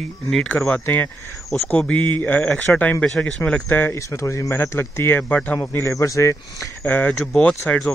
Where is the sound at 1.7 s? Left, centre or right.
Centre.